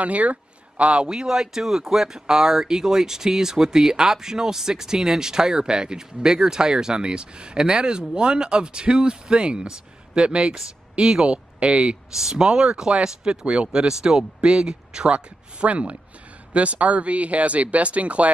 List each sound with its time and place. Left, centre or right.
0.0 s speech: right
1.0 s speech: right
11.0 s speech: right
11.2 s speech: right
12.2 s speech: centre
14.4 s speech: right
15.0 s speech: right